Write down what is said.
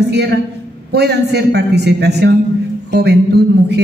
Sierra puedan ser participación juventud, mujer.